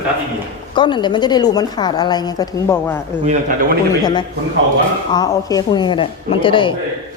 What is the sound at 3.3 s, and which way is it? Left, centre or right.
Speech, right.